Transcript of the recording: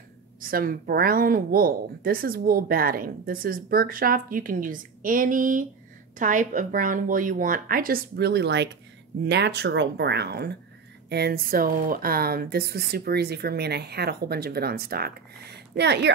Some brown wool. This is wool batting. This is Berkshaft. You can use any type of brown wool you want. I just really like natural brown. And so this was super easy for me, and I had a whole bunch of it on stock. Now, you're